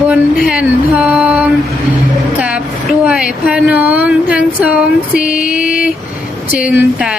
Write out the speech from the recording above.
บนแท่นทอง กับด้วยพระน้องทั้งสองสี จึงตรั